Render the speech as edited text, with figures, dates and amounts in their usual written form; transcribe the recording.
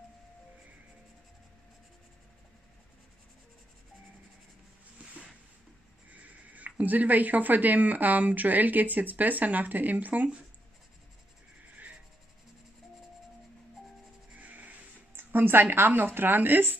Und Silva, ich hoffe, dem Joel geht's jetzt besser nach der Impfung. Und sein Arm noch dran ist.